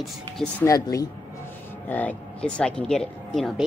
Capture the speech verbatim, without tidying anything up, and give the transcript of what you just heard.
Just snugly, uh, just so I can get it, you know,